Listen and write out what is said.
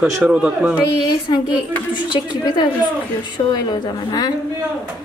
Kaşara odaklanın. Ay, sanki düşecek gibi de gözüküyor. Şöyle o zaman ha.